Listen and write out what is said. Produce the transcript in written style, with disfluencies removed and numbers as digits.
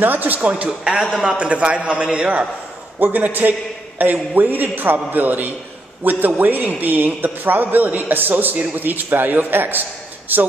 Not just going to add them up and divide how many there are. We're going to take a weighted probability, with the weighting being the probability associated with each value of x. So